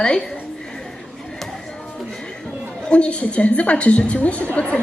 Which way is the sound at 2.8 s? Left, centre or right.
Left.